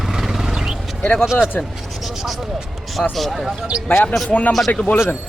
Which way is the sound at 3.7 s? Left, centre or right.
Right.